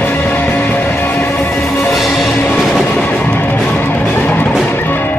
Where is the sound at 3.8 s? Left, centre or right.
Left.